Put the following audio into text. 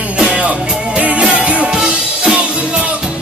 Now. And you can.